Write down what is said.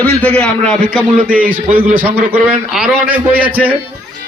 Table থেকে আমরা ভিক্ষা মূল্য দিয়ে এই বইগুলো সংগ্রহ করবেন। আরো অনেক বই আছে।